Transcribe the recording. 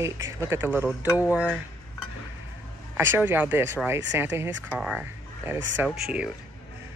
Look at the little door. I showed y'all this, right? Santa in his car. That is so cute.